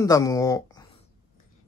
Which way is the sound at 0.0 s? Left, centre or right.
Centre.